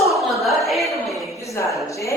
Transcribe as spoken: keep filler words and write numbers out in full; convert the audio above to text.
Sonra da elmayı güzelce.